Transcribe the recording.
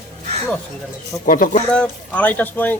কোনো অসুবিধা নেই। কতক্ষণ? আমরা 2:30টার সময়।